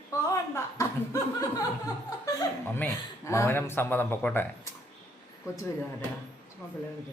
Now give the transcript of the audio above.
പോവണ്ട. മമ്മി, മൗനം സമ്മതം, പൊക്കോട്ടെ. കൊച്ചു വലുതാകട്ടെടാ, ചുമ്മാ പിള്ളേർ.